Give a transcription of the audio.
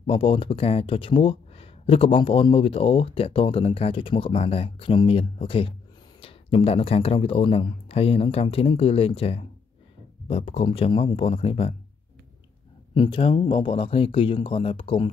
បងប្អូនធ្វើការចុះឈ្មោះឬក៏បងប្អូនមើលវីដេអូតាក់ទងទៅនឹងការចុះឈ្មោះក៏បានដែរខ្ញុំមាន។ OK ខ្ញុំដាក់នៅខាងក្រោមវីដេអូហ្នឹងហើយហ្នឹងកម្មវិធីហ្នឹងគឺលេងចែបាទផ្គុំចឹងមកបងប្អូនអរគ្នាបាទអញ្ចឹងបងប្អូនអរគ្នាគឺយើងគ្រាន់តែផ្គុំ។